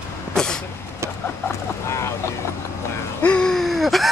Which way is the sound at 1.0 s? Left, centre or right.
Right.